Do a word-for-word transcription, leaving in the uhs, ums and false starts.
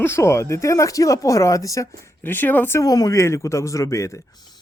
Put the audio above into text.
Ну що, дитина хотіла погратися, рішила в цьому велику так зробити.